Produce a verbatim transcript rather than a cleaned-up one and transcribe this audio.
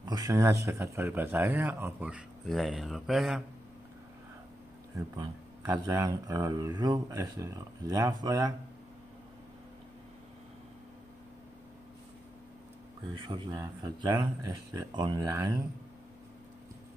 είκοσι εννέα τοις εκατό η μπαταρία, όπως λέει εδώ πέρα. Λοιπόν, καντράν ρολουζού, έχει διάφορα. Περισσότερα καντράν, έχει online.